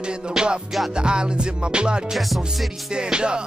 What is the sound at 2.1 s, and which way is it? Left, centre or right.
Music, centre.